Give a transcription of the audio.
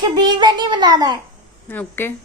बीच में नहीं बनाना है। ओके।